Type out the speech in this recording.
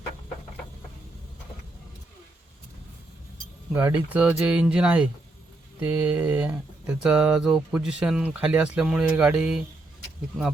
गाडीचं जे इंजिन आहे ते त्याचा जो पोझिशन खाली असल्यामुळे गाडी.